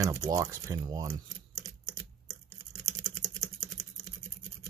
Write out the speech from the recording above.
Kind of blocks pin 1.